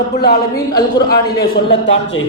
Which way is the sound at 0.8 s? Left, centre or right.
Centre.